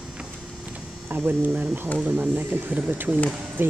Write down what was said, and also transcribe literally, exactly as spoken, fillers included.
I wouldn't let them hold them. I'd make them put them between their feet.